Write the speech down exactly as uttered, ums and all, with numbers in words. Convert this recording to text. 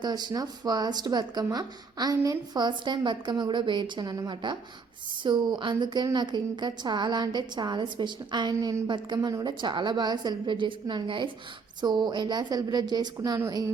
వచ్చిన first Bathukamma and నేను first time Bathukamma కూడా పేర్చాను అనమాట. సో అందుకని నాకు ఇంకా చాలా అంటే చాలా స్పెషల్. అండ్ నేను బతుకమ్మను కూడా చాలా బాగా సెలబ్రేట్ చేసుకున్నాను గైస్. సో ఎలా సెలబ్రేట్ చేసుకున్నాను?